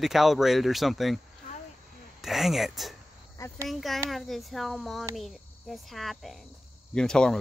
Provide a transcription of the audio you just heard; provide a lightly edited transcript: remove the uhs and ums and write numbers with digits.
Decalibrated or something. Dang it. I think I have to tell Mommy this happened. You're gonna tell her I'm a